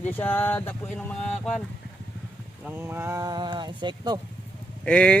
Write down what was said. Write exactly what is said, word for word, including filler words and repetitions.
Hindi siya dapuin ng mga kwan, ng mga insekto. Eh,